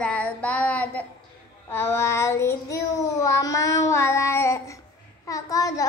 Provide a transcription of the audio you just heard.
Balad wa walidin wa ma walad. Laqad.